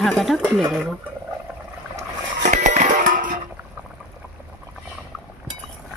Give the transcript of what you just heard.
ঢাকাটা খুলে দেবো।